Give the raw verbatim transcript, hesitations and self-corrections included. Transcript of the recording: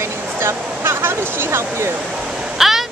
And stuff. How, how does she help you? Um,